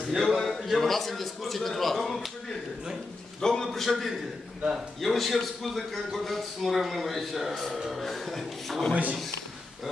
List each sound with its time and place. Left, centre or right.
0.1 s a man's voice: centre
3.3 s a man's voice: centre
3.6 s a man's voice: centre